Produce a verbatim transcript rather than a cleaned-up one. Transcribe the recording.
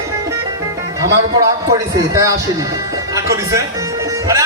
আমার উপর রাগ করেছে, তাই আসেনি। আর করিছে? আরে।